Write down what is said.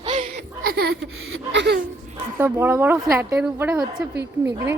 তো বড় বড় ফ্ল্যাটের উপরে হচ্ছে পিকনিক।